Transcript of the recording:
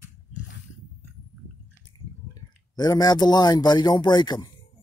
Let him have the line, buddy. Don't break him.